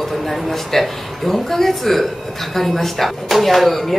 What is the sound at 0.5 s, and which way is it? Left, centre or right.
Speech, centre.